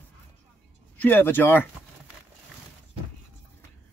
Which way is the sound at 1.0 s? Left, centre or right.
Centre.